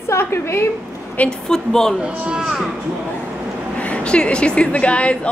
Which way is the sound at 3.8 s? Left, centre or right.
Left.